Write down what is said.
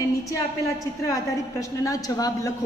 નીચે આપેલા ચિત્ર આધારિત પ્રશ્નના જવાબ લખો.